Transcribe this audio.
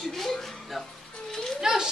No. No.